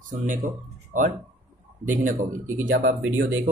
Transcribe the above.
सुनने को और देखने को भी, क्योंकि जब आप वीडियो देखो।